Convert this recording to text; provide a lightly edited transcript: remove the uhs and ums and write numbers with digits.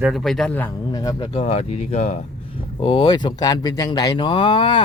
เราจะไปด้านหลังนะครับ แล้วก็ทีนี้ก็ โอ้ยสงกรานต์เป็นจังไดเนาะ